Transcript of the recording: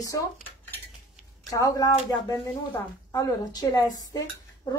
Ciao Claudia, benvenuta. Allora, celeste,